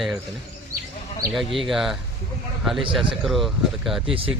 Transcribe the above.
ಹೇಳ್ತೇನೆ. ಹಾಗಾಗಿ ಈಗ ಹಾಲಿ ಶಾಸಕರು ಅದಕ್ಕೆ ಅತಿ ಶೀಘ್ರ.